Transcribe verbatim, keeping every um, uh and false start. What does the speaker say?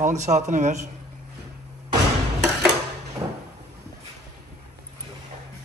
Algı saatini ver.